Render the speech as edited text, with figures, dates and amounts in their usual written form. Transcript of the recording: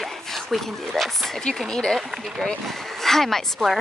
We can do this. If you can eat it, it'd be great. I might splurge.